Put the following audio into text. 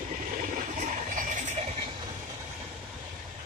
(no speech)